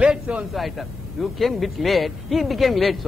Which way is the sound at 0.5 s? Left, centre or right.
Centre.